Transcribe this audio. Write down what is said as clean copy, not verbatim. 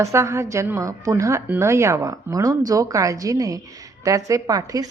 तसा हा जन्म पुन्हा न यावा म्हणून जो काळजीने त्याचे पाठी.